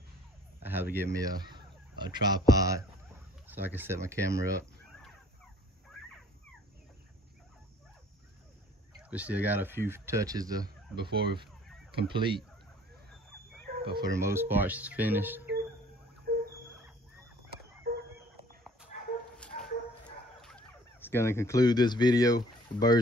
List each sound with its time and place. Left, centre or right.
0.6 s speech: centre
9.1 s speech: centre
11.1 s speech: right
12.1 s fowl: right
13.8 s speech: centre
16.3 s a sound: right
17.9 s a sound: right
18.9 s dog: left
19.3 s dog: centre
20.3 s speech: centre